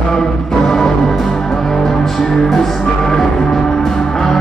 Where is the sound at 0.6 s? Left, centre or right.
Centre.